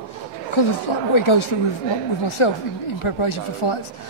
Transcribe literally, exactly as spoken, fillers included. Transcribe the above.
Because of like, what he goes through with, with myself in, in preparation for fights.